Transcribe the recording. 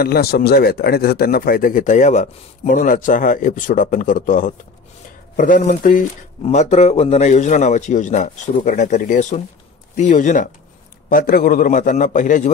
समजाव्यात आणि त्याचा त्यांना फायदा घेता यावा म्हणून आजचा हा एपिसोड आपण करतो आहोत. प्रधानमंत्री मातृवंदना योजना नावाची योजना सुरू करण्यात आलेली असून ती योजना पात्र गरोदर मातांना पहिल्या जीवन